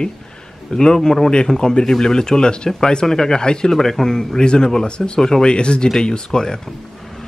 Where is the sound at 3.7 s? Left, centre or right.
Centre.